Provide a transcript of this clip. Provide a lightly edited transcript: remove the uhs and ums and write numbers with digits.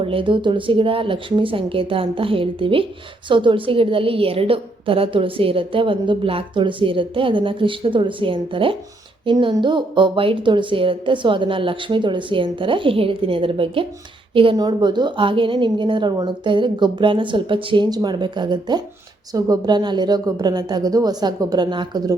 ಒಳ್ಳೆಯದು. ತುಳಸಿ ಗಿಡ ಲಕ್ಷ್ಮೀ ಸಂಕೇತ ಅಂತ ಹೇಳ್ತೀವಿ. ಸೊ ತುಳಸಿ ಗಿಡದಲ್ಲಿ ಎರಡು ಥರ ತುಳಸಿ ಇರುತ್ತೆ. ಒಂದು ಬ್ಲ್ಯಾಕ್ ತುಳಸಿ ಇರುತ್ತೆ, ಅದನ್ನು ಕೃಷ್ಣ ತುಳಸಿ ಅಂತಾರೆ. ಇನ್ನೊಂದು ವೈಟ್ ತುಳಸಿ ಇರುತ್ತೆ, ಸೊ ಅದನ್ನು ಲಕ್ಷ್ಮೀ ತುಳಸಿ ಅಂತಾರೆ. ಹೇಳ್ತೀನಿ ಅದರ ಬಗ್ಗೆ. ಈಗ ನೋಡ್ಬೋದು. ಹಾಗೆಯೇ ನಿಮ್ಗೇನಾದ್ರೂ ಒಣಗ್ತಾ ಇದ್ದರೆ ಗೊಬ್ಬರನ ಸ್ವಲ್ಪ ಚೇಂಜ್ ಮಾಡಬೇಕಾಗತ್ತೆ. ಸೊ ಗೊಬ್ಬರನ ಅಲ್ಲಿರೋ ಗೊಬ್ಬರನ ತೆಗೆದು ಹೊಸ ಗೊಬ್ಬರನ ಹಾಕಿದ್ರು.